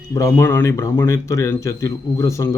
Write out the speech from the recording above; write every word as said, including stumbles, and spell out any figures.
ब्राह्मण आणि ब्राह्मणेतर यांच्यातील उग्र संघर्ष.